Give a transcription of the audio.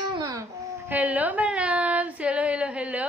Hello, my loves! Hello, hello, hello!